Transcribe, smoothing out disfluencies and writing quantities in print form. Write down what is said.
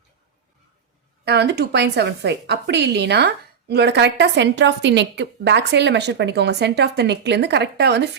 நான் வந்து 2.75. அப்படி இல்லைன்னா உங்களோட கரெக்டாக centre of the neck back சைடில் மெஷர் பண்ணிக்கோங்க. Centre of the நெக்லேருந்து கரெக்டாக வந்து.